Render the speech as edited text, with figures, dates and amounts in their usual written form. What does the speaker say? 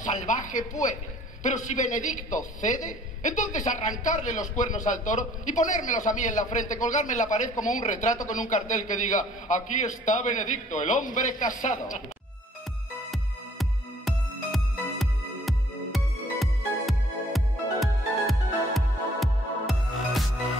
Salvaje puede, pero si Benedicto cede, entonces arrancarle los cuernos al toro y ponérmelos a mí en la frente, colgarme en la pared como un retrato con un cartel que diga: aquí está Benedicto, el hombre casado.